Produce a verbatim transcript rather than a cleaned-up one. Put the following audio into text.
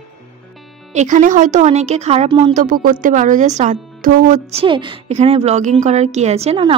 এখানে হয়তো অনেকে খারাপ মন্তব্য করতে পারো যে শ্রাদ্ধ হচ্ছে, এখানে ব্লগিং করার কি আছে। না না।